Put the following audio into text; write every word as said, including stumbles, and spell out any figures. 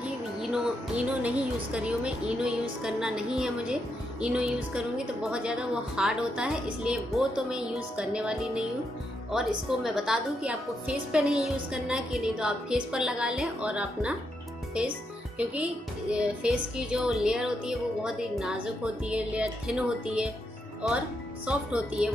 इनो इनो नहीं यूज़ कर रही हूँ मैं, इनो यूज़ करना नहीं है मुझे। इनो यूज़ करूँगी तो बहुत ज़्यादा वो हार्ड होता है, इसलिए वो तो मैं यूज़ करने वाली नहीं हूँ। और इसको मैं बता दूँ कि आपको फेस पे नहीं यूज़ करना है, कि नहीं तो आप फेस पर लगा लें और अपना फेस, क्योंकि फेस की जो लेयर होती है वो बहुत ही नाजुक होती है, लेयर थिन होती है और सॉफ्ट होती है।